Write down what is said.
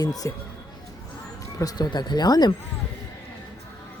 Просто отак глянемо.